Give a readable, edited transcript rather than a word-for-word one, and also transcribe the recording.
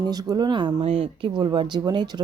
জিনিসগুলো না মানে কি বলবো, আর জীবনেই ছোটো।